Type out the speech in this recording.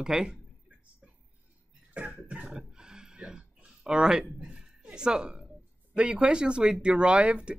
Okay? Yes. All right. So the equations we derived